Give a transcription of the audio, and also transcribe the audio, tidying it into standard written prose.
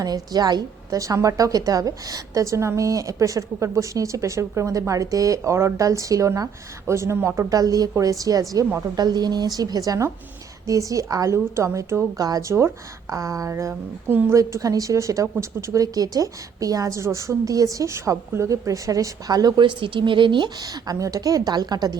মানে যাই, তা সাম্বারটাও খেতে হবে। তার জন্য আমি প্রেশার কুকার বসিয়ে নিয়েছি। প্রেশার কুকারের মধ্যে বাড়িতে অড়হর ডাল ছিল না, ওই জন্য মটর ডাল দিয়ে করেছি আজকে। মটর ডাল দিয়ে নিয়েছি ভেজানো, দিয়েছি আলু, টমেটো, গাজর আর কুমড়ো একটুখানি ছিল সেটাও কুচি কুচি করে কেটে পেঁয়াজ রসুন দিয়েছি। সবগুলোকে প্রেশারে ভালো করে সিটি মেরে নিয়ে আমি ওটাকে ডাল কাঁটা দিই।